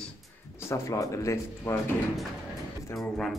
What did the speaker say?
Stuff like the lift working, if they're all run.